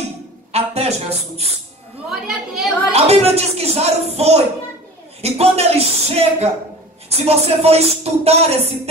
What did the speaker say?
Até Jesus. Glória a Deus. A Bíblia diz que Jairo foi. E quando ele chega, se você for estudar esse